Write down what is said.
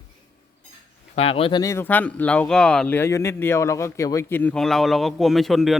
ฝากไว้เท่านี้ทุกท่าน เราก็เหลืออยู่นิดเดียว เราก็เก็บไว้กินของเรา เราก็กลัวไม่ชนเดือน